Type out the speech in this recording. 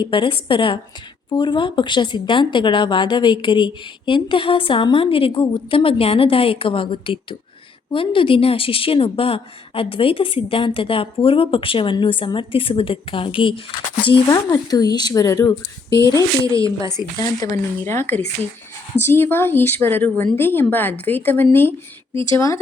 ಪರಸ್ಪರ ಪೂರ್ವಾಪಕ್ಷ ಸಿದ್ಧಾಂತಗಳ ವಾದವೈಖರಿ ಎಂತಹ ಸಾಮಾನ್ಯರಿಗೂ ಉತ್ತಮ ಜ್ಞಾನದಾಯಕವಾಗುತ್ತಿತ್ತು. ಒಂದು ದಿನ ಶಿಷ್ಯನೊಬ್ಬ ಅದ್ವೈತ ಸಿದ್ಧಾಂತದ ಪೂರ್ವಪಕ್ಷವನ್ನು ಸಮರ್ಥಿಸುವುದಕ್ಕಾಗಿ ಜೀವ ಮತ್ತು ಈಶ್ವರರು ಬೇರೆ ಬೇರೆ ಎಂಬ ಸಿದ್ಧಾಂತವನ್ನು ನಿರಾಕರಿಸಿ ಜೀವ ಈಶ್ವರರು ಒಂದೇ ಎಂಬ ಅದ್ವೈತವನ್ನೇ ನಿಜವಾದ.